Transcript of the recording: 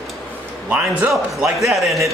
Lines up like that, and it